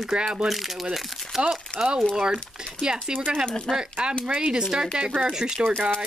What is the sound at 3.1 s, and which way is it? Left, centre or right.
Speech, right.